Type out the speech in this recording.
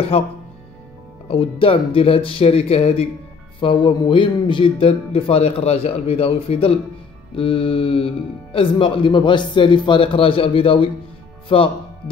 أو الدعم ديال هذه الشركة هذه فهو مهم جدا لفريق الرجاء البيضاوي في ظل الأزمة اللي ما بغاش تسالي فريق الرجاء البيضاوي.